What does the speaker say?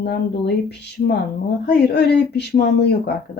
Dolayı pişman mı? Hayır, öyle bir pişmanlığı yok arkadaşlar.